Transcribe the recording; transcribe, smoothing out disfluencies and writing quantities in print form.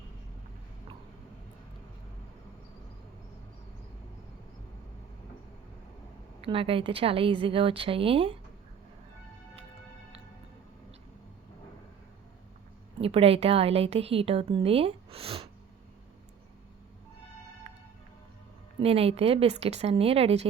నాకైతే చాలా ఈజీగా వచ్చాయి. ఇప్పుడైతే ఆయిల్ అయితే హీట్ అవుతుంది. నేనైతే బిస్కెట్స్ అన్నీ రెడీ.